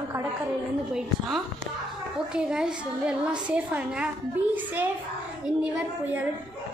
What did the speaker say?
கடற்கரையிலேருந்து போயிடுச்சான். Okay guys, வந்து எல்லாம் சேஃபாக இருங்க. Be safe in your புயல்.